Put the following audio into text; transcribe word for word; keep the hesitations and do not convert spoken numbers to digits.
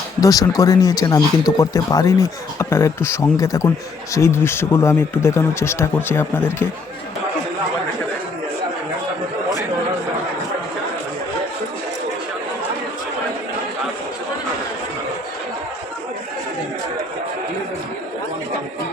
দর্শন করে নিয়েছেন, আমি কিন্তু করতে পারিনি। আপনারা একটু সঙ্গে থাকুন, সেই দৃশ্যগুলো আমি একটু দেখানোর চেষ্টা করছি আপনাদেরকে।